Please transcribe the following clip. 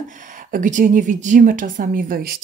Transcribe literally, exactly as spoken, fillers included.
gdzie nie widzimy czasami wyjścia.